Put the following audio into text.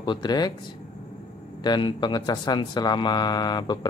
Bodrex dan pengecasan selama beberapa